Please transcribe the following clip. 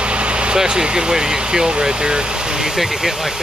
It's actually a good way to get killed right there when you take a hit like that.